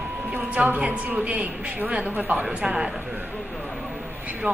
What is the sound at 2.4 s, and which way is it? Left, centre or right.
Speech, centre.